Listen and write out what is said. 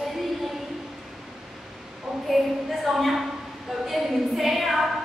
Ok, let's go nhá. Đầu tiên thì mình sẽ